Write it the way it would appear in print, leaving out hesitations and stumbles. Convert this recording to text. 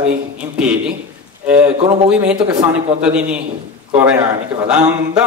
In piedi, con un movimento che fanno i contadini coreani, che va dan.